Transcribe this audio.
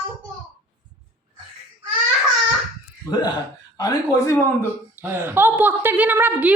আমি কইছি বন্ধ, হ্যাঁ। ও প্রত্যেকদিন আমরা।